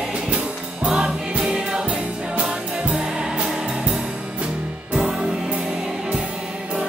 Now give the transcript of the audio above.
Walking in a winter wonderland.